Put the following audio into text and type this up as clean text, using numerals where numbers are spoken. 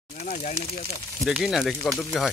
না না, যায় নাকি এত? দেখি না, দেখি কতদূর কি হয়।